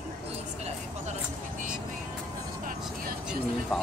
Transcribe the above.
E se calhar ia faltar ao CPT para ir analisar as cartas. E às vezes 居民房。